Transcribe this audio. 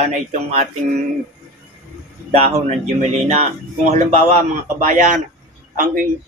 Na itong ating dahon ng Gmelina. Kung halimbawa mga kabayan, ang